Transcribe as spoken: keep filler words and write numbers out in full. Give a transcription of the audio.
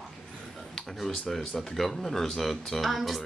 And who is that? Is that the government or is that um, Um, just other